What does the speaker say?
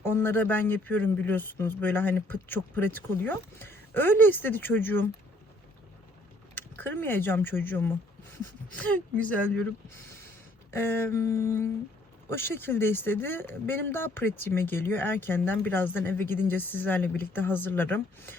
Onlara ben yapıyorum biliyorsunuz. Böyle hani çok pratik oluyor. Öyle istedi çocuğum. Kırmayacağım çocuğumu. Güzel diyorum. O şekilde istedi. Benim daha pratiğime geliyor. Erkenden birazdan eve gidince sizlerle birlikte hazırlarım.